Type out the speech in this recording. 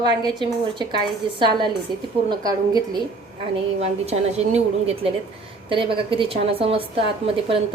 वांग्याचे मी वरचे काळे जे साल आली होती ती पूर्ण काढून घेतली आणि वांगी छान असे निवडून घेतलेले आहेत. तर हे बघा किती छान असं मस्त आतमध्येपर्यंत.